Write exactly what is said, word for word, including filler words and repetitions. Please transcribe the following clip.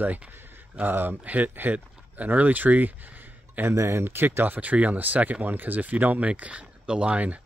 I um, hit, hit an early tree and then kicked off a tree on the second one, 'cause if you don't make the line,